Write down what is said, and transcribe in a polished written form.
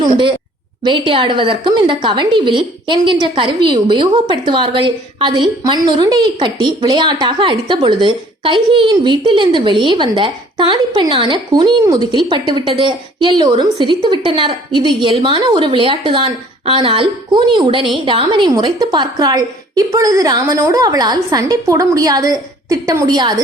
உண்டு. வேட்டையாடுவதற்கும் இந்த கவண்டி வில் என்கின்ற கருவியை உபயோகப்படுத்துவார்கள். அதில் மண்ணுருண்டையை கட்டி விளையாட்டாக அடித்த பொழுது கைகேயின் வீட்டிலிருந்து வெளியே வந்த தாதி பெண்ணான கூனியின் முதுகில் பட்டுவிட்டது. எல்லோரும் சிரித்து விட்டனர். இது இயல்பான ஒரு விளையாட்டுதான். ஆனால் கூனி உடனே ராமனை முறைத்து பார்க்கிறாள். இப்பொழுது ராமனோடு அவளால் சண்டை போட முடியாது, திட்ட முடியாது.